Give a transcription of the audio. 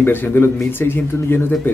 Inversión de los 1.600 millones de pesos.